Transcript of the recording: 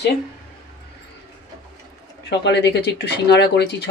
সকালে দেখেছি একটু সিঙ্গারা করেছি।